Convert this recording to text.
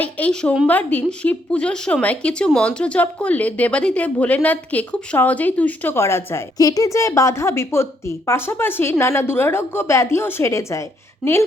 এই সোমবার দিন শিব পুজোর সময় কিছু মন্ত্র জপ করলে দেবাদিদেব ভোলেনাথকে খুব সহজেই তুষ্ট করা যায়, কেটে যায় বাধা বিপত্তি, পাশাপাশি নানা দুরারোগ্য ব্যাধিও সেরে যায়। নীল।